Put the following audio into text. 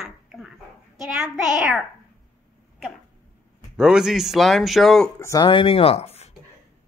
Come on. Get out there. Come on. Rosie Slime Show signing off.